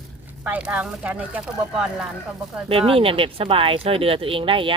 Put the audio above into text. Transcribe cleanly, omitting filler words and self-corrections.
ไปดังมาจากในเจ้าก็บ่ป้อนหลานก็บ่เคย แบบนี้เนี่ยแบบสบายช่วยเหลือตัวเองได้ย